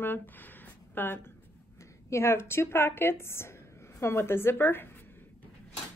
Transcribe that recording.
But you have two pockets, one with a zipper.